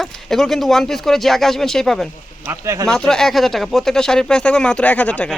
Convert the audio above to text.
এগুলো কিন্তু one piece করে যে আগে আসবেন সেই পাবেন। মাত্র 1000 টাকা। প্রত্যেকটা শাড়ির প্রাইস থাকবে মাত্র 1000 টাকা।